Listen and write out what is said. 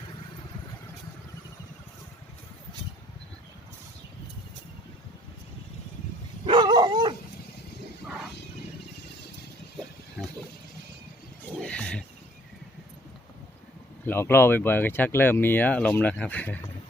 หลอกล่อบ่อยๆก็ชักเริ่มมีอารมณ์แล้วครับ